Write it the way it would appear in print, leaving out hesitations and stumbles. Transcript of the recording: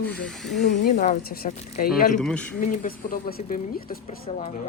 Ну, мені подобається всяке таке. А, ти думаєш? Мені би сподобалося, якби мені хтось присилав.